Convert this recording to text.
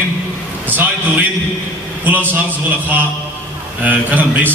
Zai turin Pu Lalsangzuala kha kan han beisei.